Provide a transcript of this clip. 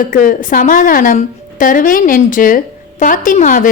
சமாதானம் தருவேன் என்று பாத்திமாவில்.